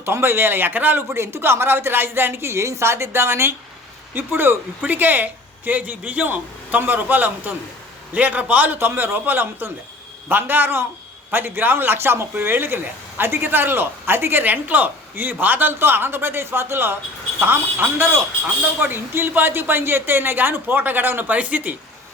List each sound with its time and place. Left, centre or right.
0.0 s speech: right
1.1 s a woman's voice: right